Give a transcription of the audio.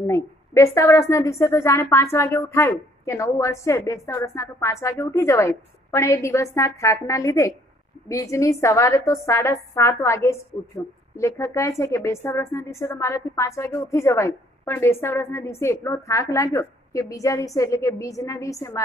નહીં. બેસતા વર્ષના દિવસે તો જાણે 5 વાગે ઉઠાયું કે નવું વર્ષ છે, બેસતા વર્ષના તો 5 વાગે ઉઠી જવાય, પણ એ દિવસના થાકના લીધે બીજની સવારે તો 7:30 વાગે જ ઉઠ્યો. લેખક કહે છે કે બેસતા વર્ષના દિવસે તો મારાથી 5 વાગે ઉઠી જવાય, પણ બેસતા વર્ષના દિવસે એટલો થાક લાગ્યો કે બીજા દિવસે એટલે કે બીજના દિવસે.